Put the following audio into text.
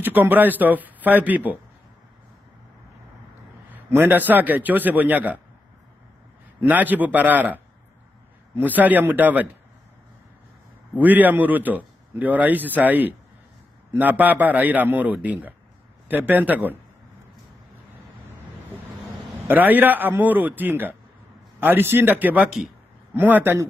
Comprised of five people. Mwenda Sake Joseph Onyaga, Najibu Balala, Musalia Mudavadi, William Ruto ndio rais saa hii, na Baba Raila Amolo Odinga. The Pentagon. Raila Amolo Odinga alishinda Kibaki more than